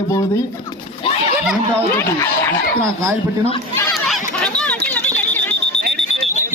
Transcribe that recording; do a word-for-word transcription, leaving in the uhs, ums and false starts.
போகுது. மூன்றாவது போட்டி ரத்னா காயல்பட்டினம்.